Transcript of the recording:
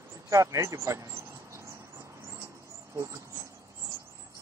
Čarnije, иди в баню.